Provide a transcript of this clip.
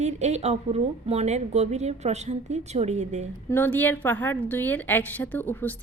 এই অপরূপ মনের গভীরে প্রশান্তি ছড়িয়ে দেয়। নদী আর পাহাড় দুইয়ের একসাথে উপস্থিত।